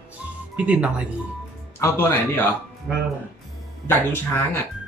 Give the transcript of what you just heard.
พี่ตินเอาอะไรดี เอาตัวไหนดีเหรอ อยากดูช้างอ่ะ